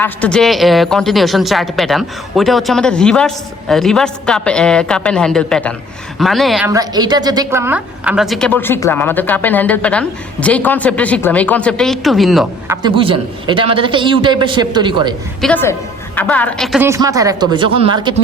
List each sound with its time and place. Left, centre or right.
0.0 s a woman's voice: centre
15.4 s a woman's voice: centre